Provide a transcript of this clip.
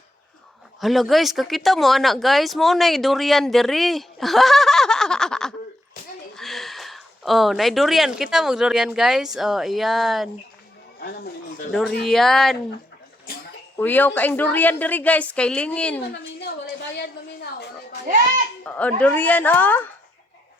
Hala guys, kakita mo anak guys, mo na durian diri. Oh, nay durian, kita mo durian guys. Oh, iyan. Durian. Uyaw kaing durian diri guys, kay lingin. Maminaw, walay bayad, maminaw, walay bayad. Oh, durian oh.